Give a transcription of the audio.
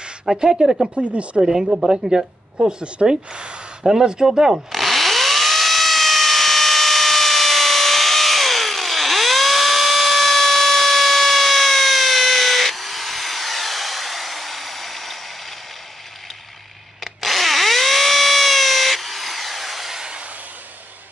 I can't get a completely straight angle, but I can get close to straight. And let's drill down.